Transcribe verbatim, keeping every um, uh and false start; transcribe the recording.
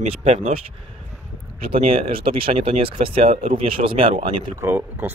Mieć pewność, że to, nie, że to wiszenie to nie jest kwestia również rozmiaru, a nie tylko konstrukcji.